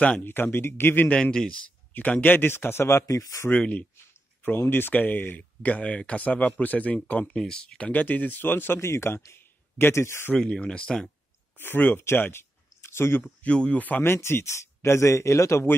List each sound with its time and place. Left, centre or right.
0.2 s speech: left
1.0 s speech: centre
2.0 s speech: left
3.5 s speech: centre
4.4 s speech: left
10.3 s speech: centre
11.5 s speech: left
12.0 s a sound: left
13.2 s speech: centre
14.1 s speech: left